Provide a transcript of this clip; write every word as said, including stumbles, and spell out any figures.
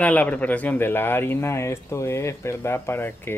La preparación de la harina, esto es, ¿verdad? Para que